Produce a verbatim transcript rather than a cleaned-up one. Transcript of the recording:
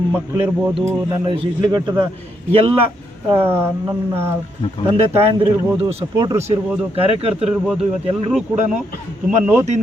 ಮಕ್ಕಳಿರ್ಬೋದು, ನನ್ನ ಶಿಡ್ಲಘಟ್ಟದ ಎಲ್ಲ ಆ, ನನ್ನ ತಂದೆ ತಾಯಂದಿರಿರ್ಬೋದು, ಸಪೋರ್ಟರ್ಸ್ ಇರ್ಬೋದು, ಕಾರ್ಯಕರ್ತರಿರ್ಬೋದು, ಇವತ್ತೆಲ್ಲರೂ ಕೂಡ ತುಂಬ ನೋವು.